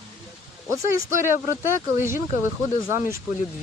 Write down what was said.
Оце історія про те, коли жінка виходить заміж по любві.